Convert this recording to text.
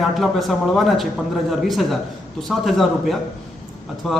આટલા પૈસા મળવાના છે, 15,000, 20,000, તો 7,000 રૂપિયા અથવા.